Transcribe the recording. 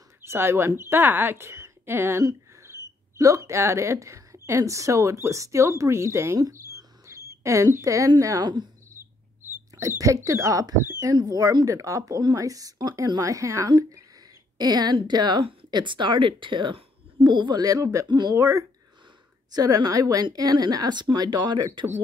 So I went back and looked at it, and so it was still breathing. And then I picked it up and warmed it up in my hand, and it started to move a little bit more. So then I went in and asked my daughter to